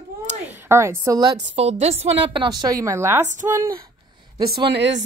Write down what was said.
All right, so let's fold this one up and I'll show you my last one. This one is